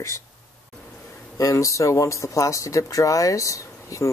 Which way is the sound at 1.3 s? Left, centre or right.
Left.